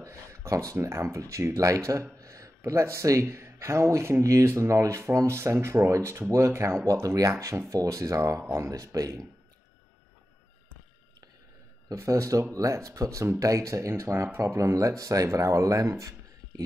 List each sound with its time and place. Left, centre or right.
0.0 s a sound: right
0.7 s speech: right
11.9 s speech: right